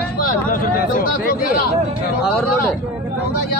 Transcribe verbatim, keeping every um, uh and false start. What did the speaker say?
Overload है।